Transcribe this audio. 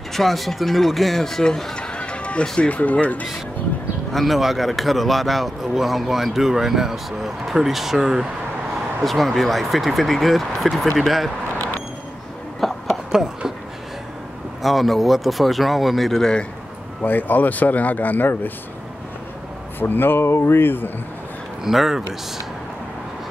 Trying something new again, so let's see if it works. I know I gotta cut a lot out of what I'm going to do right now, so pretty sure it's going to be like 50-50 good, 50-50 bad. Pop, pop, pop. I don't know what the fuck's wrong with me today. Like, all of a sudden I got nervous. For no reason. Nervous.